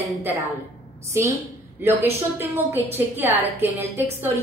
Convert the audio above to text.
Central, ¿sí? Lo que yo tengo que chequear que en el texto